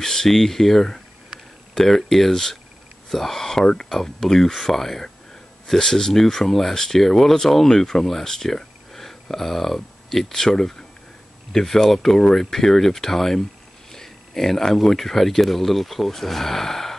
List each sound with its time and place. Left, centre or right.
0.0 s speech: centre